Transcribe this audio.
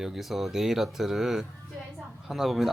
여기서 네일 아트를 하나 보면.